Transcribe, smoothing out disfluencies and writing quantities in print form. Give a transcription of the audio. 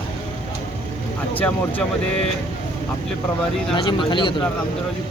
आजच्या मोर्चामध्ये आपले प्रभारी नाजिम, खाली घ्या थोडं. रामदेवरावजी.